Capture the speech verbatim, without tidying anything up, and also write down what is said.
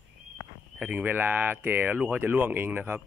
ถ้าถึงเวลาแก่แล้วลูกเขาจะร่วงเองนะครับ